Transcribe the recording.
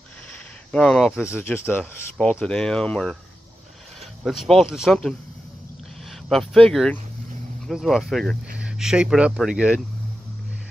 I don't know if this is just a spalted elm or, but spalted something. But I figured, this is what I figured, shape it up pretty good.